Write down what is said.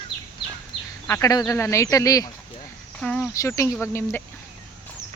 ಆ ಕಡೆ ಹೋದ್ರಲ್ಲ ನೈಟಲ್ಲಿ. ಹಾಂ, ಶೂಟಿಂಗ್ ಇವಾಗ ನಿಮ್ಮದೇ.